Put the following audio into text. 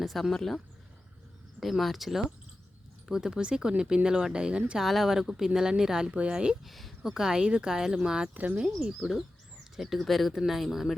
సమ్మర్లో అంటే మార్చిలో పూత పూసి కొన్ని పిందెలు పడ్డాయి, కానీ చాలా వరకు పిందెలన్నీ రాలిపోయాయి. ఒక 5 కాయలు మాత్రమే ఇప్పుడు చెట్టుకు పెరుగుతున్నాయి మామిడి.